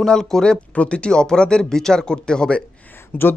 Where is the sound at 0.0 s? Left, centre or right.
Centre.